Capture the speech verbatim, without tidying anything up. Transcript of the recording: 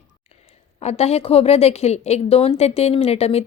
आता हे खोबरं देखील एक दोन ते तीन मिनिटं मी.